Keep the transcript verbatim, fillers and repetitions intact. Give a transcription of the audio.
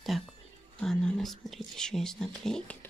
Так, ладно, у нас, смотрите, еще есть наклейки.